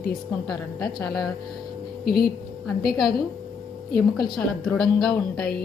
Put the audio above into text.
తీసుకుంటారంట. చాలా ఇవి అంతేకాదు, ఎముకలు చాలా దృఢంగా ఉంటాయి.